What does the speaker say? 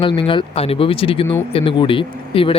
നിങ്ങൾ അനുഭവിച്ചിരിക്കുന്നു എന്നുകൂടി ഇവിടെ.